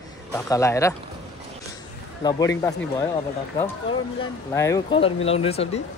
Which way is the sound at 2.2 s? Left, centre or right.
Centre.